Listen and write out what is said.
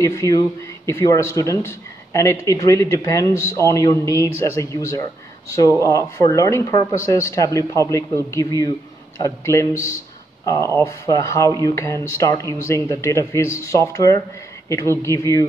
If you are a student, and it really depends on your needs as a user. So for learning purposes, Tableau Public will give you a glimpse of how you can start using the DataViz software. It will give you